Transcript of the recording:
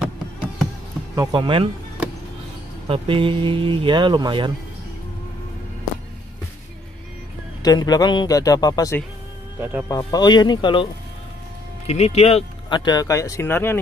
No comment, tapi ya lumayan. Dan di belakang nggak ada apa-apa sih, nggak ada apa-apa. Oh ya, nih kalau gini dia ada kayak sinarnya nih.